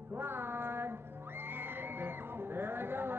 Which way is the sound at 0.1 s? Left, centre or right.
Right.